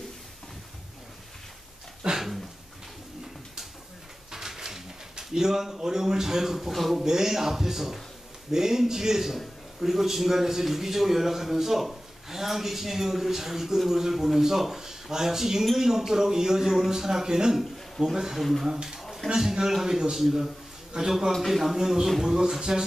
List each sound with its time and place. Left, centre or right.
2.0 s dog: centre
4.3 s pigeon: centre
6.7 s speech: centre
7.1 s a man's voice: centre
18.4 s speech: centre
18.7 s speech: centre
18.9 s a sound: centre
19.7 s a man's voice: centre
20.9 s speech: right
21.5 s speech: centre
21.7 s a man's voice: centre